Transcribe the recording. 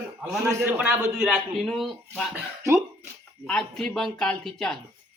હલવા ના શું છે પણ આ બધું રાતનું? ટીનું ચૂપ. આજથી બંધ, કાલથી ચાલુ.